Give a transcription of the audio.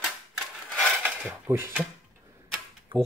자, 보이시죠?